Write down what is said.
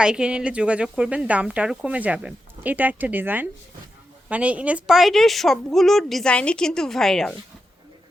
পাইকারি নিলে যোগাযোগ করবেন, দামটা আরও কমে যাবে। এটা একটা ডিজাইন, মানে ইন্সপায়ার্ডের সবগুলো ডিজাইনই কিন্তু ভাইরাল।